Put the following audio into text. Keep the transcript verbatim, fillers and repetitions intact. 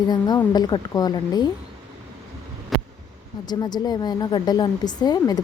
విధంగా ఉండలు కట్టుకోవాలండి. మధ్య మధ్యలో ఏమైనా గడ్డలు అనిపిస్తే మెదుపు.